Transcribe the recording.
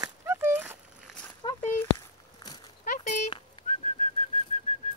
Ruffy! Ruffy! Ruffy!